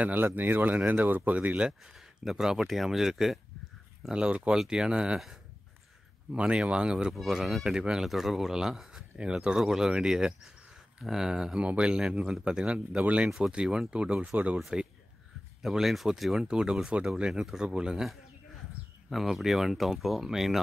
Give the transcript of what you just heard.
நல்ல நீர்வளம் நிறைந்த ஒரு பகுதியில் இந்த ப்ராப்பர்ட்டி அமைஞ்சிருக்கு. நல்ல ஒரு குவாலிட்டியான மனையை வாங்க விருப்பப்படுறாங்க, கண்டிப்பாக எங்களை தொடர்பு கொள்ளலாம். எங்களை தொடர்பு கொள்ள வேண்டிய மொபைல் எண் வந்து பார்த்திங்கன்னா 9943124455, 9943124499 தொடர்பு கொள்ளுங்க. நம்ம அப்படியே வந்துட்டோம். இப்போது மெயின்.